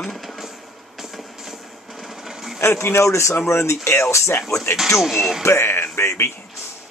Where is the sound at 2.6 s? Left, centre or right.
Left.